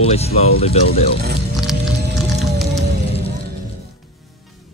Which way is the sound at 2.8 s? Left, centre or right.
Right.